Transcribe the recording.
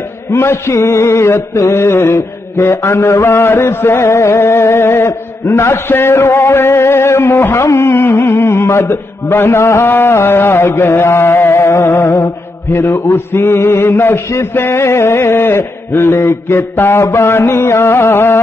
मशीयत के अनवार से नक्शे रुए मोहम्मद बनाया गया। फिर उसी नक्श से लेके ताबानिया।